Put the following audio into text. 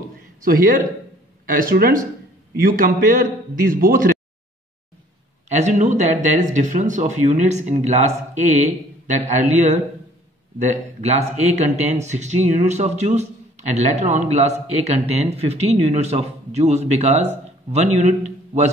So here students, you compare these both. As you know that there is difference of units in glass A, that earlier the glass A contained 16 units of juice and later on glass A contained 15 units of juice, because 1 unit was